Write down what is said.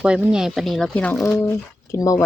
กล้วยมันใหญ่ปานนี้แล้วพี่น้องเอ้ย กินบ่ไหว